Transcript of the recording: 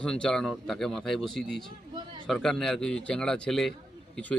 চালানোর, তাকে মাথায় বসিয়ে দিয়েছে। সরকার নেওয়ার কিছু চ্যাংড়া ছেলে, কিছু।